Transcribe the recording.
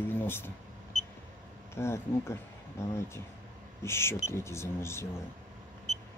90. Так, ну-ка, давайте еще третий замер сделаем.